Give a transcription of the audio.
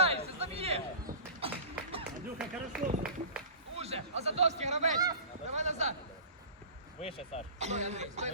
Заб'є! Андрюха, хорошо. Уже! Азадовський гравець! Давай назад! Выше, Саш. Стой, Андрій, стой.